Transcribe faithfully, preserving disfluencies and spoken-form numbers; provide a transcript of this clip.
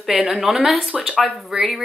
Been anonymous, which I've really, really